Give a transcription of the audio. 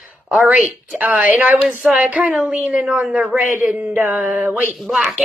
All right, and I was kind of leaning on the red and white and black.